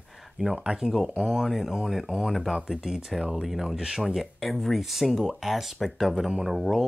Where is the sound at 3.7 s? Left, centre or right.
Centre.